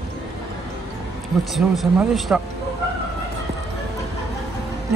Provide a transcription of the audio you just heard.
ごちそうさまでした。